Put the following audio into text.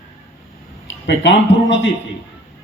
ભાઈ, કામ પૂરું નથી થયું.